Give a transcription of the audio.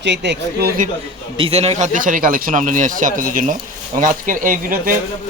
চাইতে এক্সক্লুসিভ ডিজাইনের খাদ্য শাড়ি কালেকশন আমরা নিয়ে আসছি আপনাদের জন্য। এবং আজকের এই ভিডিওতে